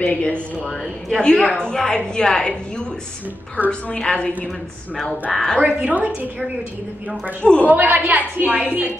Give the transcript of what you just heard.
Biggest one. Yeah, if you personally as a human smell bad. Or if you don't like take care of your teeth, if you don't brush your teeth. Oh my god, yeah, teeth.